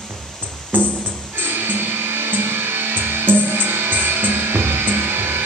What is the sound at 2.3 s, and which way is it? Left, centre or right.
Music, right.